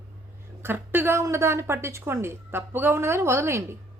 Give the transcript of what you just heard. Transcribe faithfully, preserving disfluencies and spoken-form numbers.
కరెక్ట్గా ఉన్నదాన్ని పట్టించుకోండి, తప్పుగా ఉన్నదాన్ని వదిలేయండి.